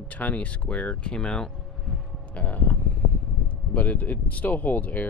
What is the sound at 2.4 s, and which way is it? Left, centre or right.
Speech, left.